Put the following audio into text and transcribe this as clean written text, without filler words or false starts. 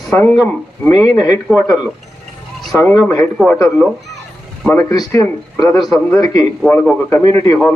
సంఘం main head క్వార్టర్లో, సంఘం హెడ్ క్వార్టర్లో మన క్రిస్టియన్ బ్రదర్స్ అందరికీ వాళ్ళకు ఒక కమ్యూనిటీ హాల్.